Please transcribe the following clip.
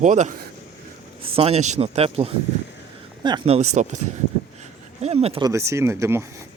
Погода. Сонячно, тепло. Ну, як на листопад. І ми традиційно йдемо.